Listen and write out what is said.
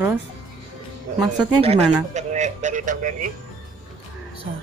Terus maksudnya gimana? Dari Bank BRI. Sorry.